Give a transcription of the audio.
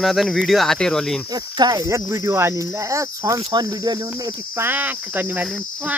दन video आते रोलिन। एक video आलिन ला, छन छन वीडियो लिउन, यति ट्वाक करने वाली।